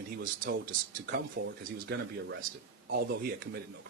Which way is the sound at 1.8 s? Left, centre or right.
Right.